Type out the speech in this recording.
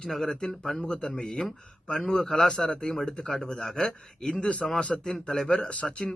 நகரத்தின் பன்முகத்தன்மையையும் பன்முக கலாச்சாரத்தையும் எடுத்துக் காட்டுவதாக இந்து சமாசத்தின் தலைவர் சச்சின்